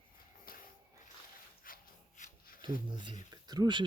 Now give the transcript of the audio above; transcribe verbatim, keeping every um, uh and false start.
Тут у нас є петрушечка.